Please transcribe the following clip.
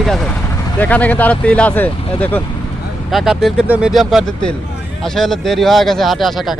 ঠিক আছে, এখানে কিন্তু আরো তিল আছে, এই দেখুন কাকা তিল কিন্তু মিডিয়াম কোয়ালিটির তিল। আসলে দেরি হয়ে গেছে হাটে আসা কাকা।